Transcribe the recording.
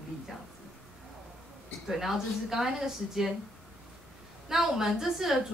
理这样子。对，然后这是刚才那个时间。那我们这次的主。